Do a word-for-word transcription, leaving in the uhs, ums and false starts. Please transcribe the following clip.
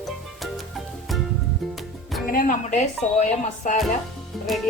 അങ്ങനെ നമ്മുടെ soya masala ready.